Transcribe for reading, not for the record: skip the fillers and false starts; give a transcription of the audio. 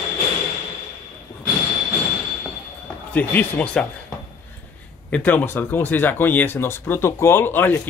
Serviço, moçada. Então, moçada, como vocês já conhecem nosso protocolo, olha que